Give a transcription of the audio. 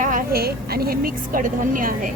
आहे आणि हे मिक्स कडधान्य आहे.